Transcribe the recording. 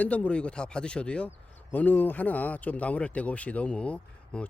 랜덤으로 이거 다 받으셔도요, 어느 하나 좀 나무랄 데가 없이 너무.